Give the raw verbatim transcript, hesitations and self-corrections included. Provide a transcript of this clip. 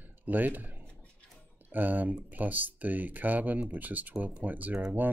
Lead um, plus the carbon, which is twelve point zero one.